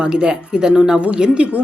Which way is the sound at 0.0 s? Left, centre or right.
Right.